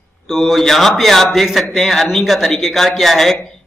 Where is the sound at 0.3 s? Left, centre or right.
Centre.